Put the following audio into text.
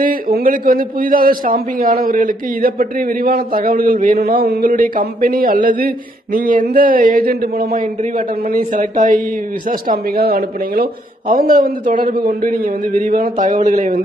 உங்களுக்கு வந்து புதிதாக ஸ்டாம்பிங் ஆனவர்களுக்கு இதை பற்றி விரிவான தகவல்கள் வேணும்னா உங்களுடைய கம்பெனி அல்லது நீங்கள் எந்த ஏஜென்ட் மூலமாக இன்டர்வியூ அட்டன் பண்ணி செலக்ட் ஆகி விசா ஸ்டாம்பிங்காக அனுப்புனீங்களோ அவங்கள வந்து தொடர்பு கொண்டு நீங்கள் வந்து விரிவான தகவல்களை வந்து.